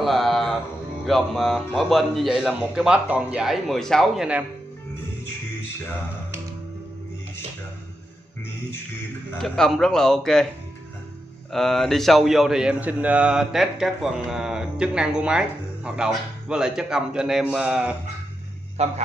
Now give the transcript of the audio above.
Là gồm mỗi bên như vậy là một cái bass toàn giải 16 nha anh em. Chất âm rất là ok. Đi sâu vô thì em xin test các phần chức năng của máy hoạt động với lại chất âm cho anh em tham khảo.